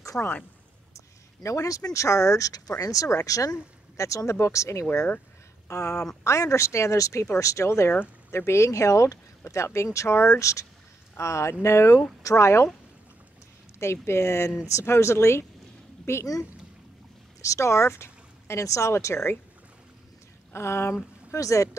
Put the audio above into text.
Crime. No one has been charged for insurrection. That's on the books anywhere. I understand those people are still there. They're being held without being charged. No trial. They've been supposedly beaten, starved, and in solitary. Who's that?